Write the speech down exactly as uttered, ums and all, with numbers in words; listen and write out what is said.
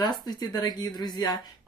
Здравствуйте, дорогие друзья!